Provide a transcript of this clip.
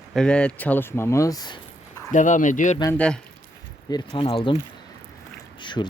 Evet, çalışmamız devam ediyor. Ben de bir pan aldım. Şurada.